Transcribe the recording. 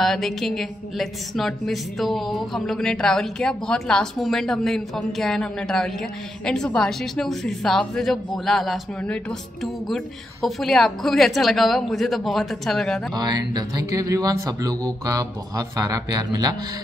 देखेंगे, let's not miss. तो हम लोग ने ट्रैवल किया, बहुत लास्ट मोमेंट हमने इन्फॉर्म किया है, हमने ट्रैवल किया। एंड सुभाषिश ने उस हिसाब से जब बोला लास्ट मोमेंट में, it was too good. Hopefully आपको भी अच्छा लगा होगा, मुझे तो बहुत अच्छा लगा था। And thank you everyone, सब लोगों का बहुत सारा प्यार मिला।